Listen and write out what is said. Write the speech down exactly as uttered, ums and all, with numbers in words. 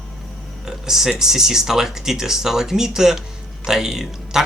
Сесі сталактити, сталагміти, та й так.